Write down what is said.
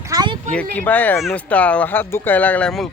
हे की बाय, नुसता हात दुखायला लागलाय मुलका.